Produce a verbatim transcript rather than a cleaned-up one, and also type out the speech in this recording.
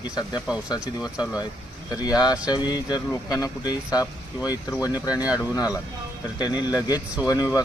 की सध्या पावसाचे दिवस चालू आहेत, तर या अशावेळी जर लोकांना कुठेही साप किंवा इतर वन्य प्राणी आढळून आला तर त्यांनी लगेच वन विभाग.